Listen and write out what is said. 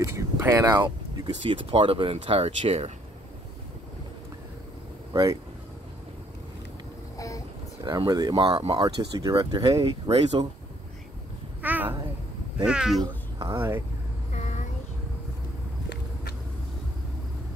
If you pan out, you can see it's part of an entire chair, right? And I'm really, my artistic director, hey, Razel. Hi. Hi. Thank you. Hi. Hi.